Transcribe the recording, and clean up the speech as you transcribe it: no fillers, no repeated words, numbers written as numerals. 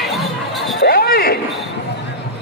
ఏయ్!